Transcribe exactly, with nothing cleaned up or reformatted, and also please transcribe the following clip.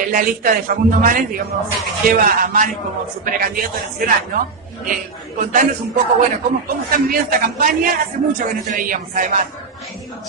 La lista de Facundo Manes, digamos, que lleva a Manes como su precandidato nacional, ¿no? Eh, contanos un poco, bueno, cómo, cómo están viviendo esta campaña. Hace mucho que no te veíamos, además.